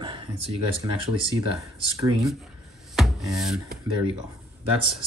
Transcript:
And so you guys can actually see the screen, and there you go. That's